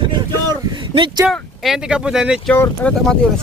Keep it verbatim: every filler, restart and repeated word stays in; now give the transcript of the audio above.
Nature! Nature! Eh, hindi ka po na nature. Ano tama yun?